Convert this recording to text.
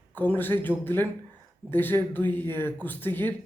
কংগ্রেসে যোগ দিলেন দেশের দুই কুস্তিগীর।